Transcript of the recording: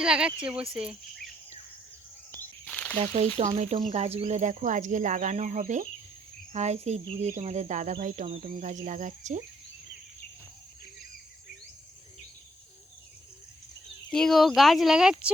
লাগাচ্ছে বসে। দেখো এই টমেটো গাছগুলো দেখো আজকে লাগানো হবে। হাই সেই দূরে তোমাদের দাদা ভাই টমেটো গাছ লাগাচ্ছে। কি গো গাছ লাগাচ্ছ?